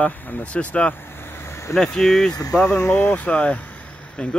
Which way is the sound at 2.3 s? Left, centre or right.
Left.